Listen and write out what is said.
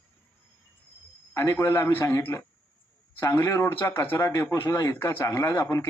अनेक वेळेला आम्ही सांगितलं, सांगली रोडचा कचरा डेपोसुद्धा इतका चांगला आपण.